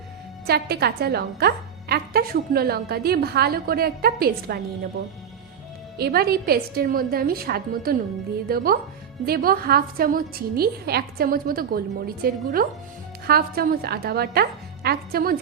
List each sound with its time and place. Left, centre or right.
0.4 s a woman's voice: right
6.0 s a woman's voice: right